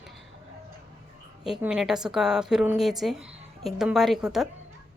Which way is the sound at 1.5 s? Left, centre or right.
Centre.